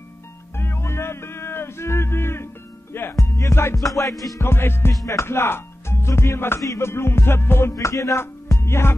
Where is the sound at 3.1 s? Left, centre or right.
Left.